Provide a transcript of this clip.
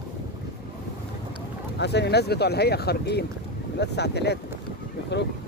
عشان الناس بتوع الهيئة خارجين دلوقتي الساعة 3 يخرجوا.